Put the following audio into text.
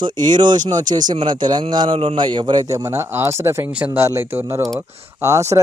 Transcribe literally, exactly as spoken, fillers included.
So ఈ రోజున వచ్చేసి మన తెలంగాణలో ఉన్న ఎవరైతే మన ఆసరా పెన్షన్దారులు అయితే ఉన్నారో ఆసరా.